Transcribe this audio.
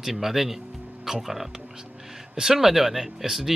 までに買おうかなと思います。それまではね、SD